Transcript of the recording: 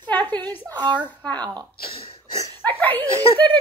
That is our house. I thought you were gonna.